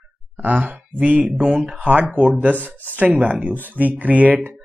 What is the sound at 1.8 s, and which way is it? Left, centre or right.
Speech, right.